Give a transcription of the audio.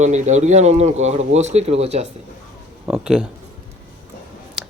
నీకు డౌట్గా ఉందనుకో, అక్కడ పోసుకో, ఇక్కడికి వచ్చేస్తాయి. ఓకే.